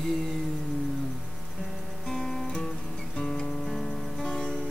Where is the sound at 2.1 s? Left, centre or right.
Centre.